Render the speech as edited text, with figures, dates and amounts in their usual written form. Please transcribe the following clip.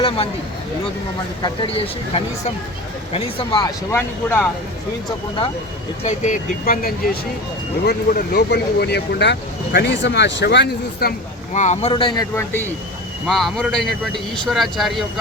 మంది ఈరోజు మమ్మల్ని కట్టడి చేసి కనీసం ఆ శవాన్ని కూడా చూపించకుండా ఎట్లయితే దిగ్బంధం చేసి ఎవరిని కూడా లోపలికి పోనీయకుండా కనీసం ఆ శవాన్ని చూస్తాం. మా అమరుడైనటువంటి ఈశ్వరాచార్య యొక్క.